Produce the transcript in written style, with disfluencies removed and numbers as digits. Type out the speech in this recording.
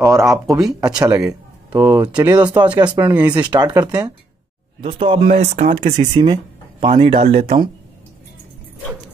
और आपको भी अच्छा लगे। तो चलिए दोस्तों, आज का एक्सपेरिमेंट यहीं से स्टार्ट करते हैं। दोस्तों अब मैं इस कांच के शीशी में पानी डाल लेता हूँ।